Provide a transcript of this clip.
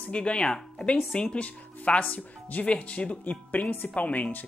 Conseguir ganhar. É bem simples, fácil, divertido e principalmente